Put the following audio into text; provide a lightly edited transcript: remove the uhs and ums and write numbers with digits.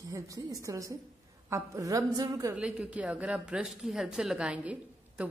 Help से इस तरह से आप रब जरूर कर ले, क्योंकि अगर आप ब्रश की हेल्प से लगाएंगे तो।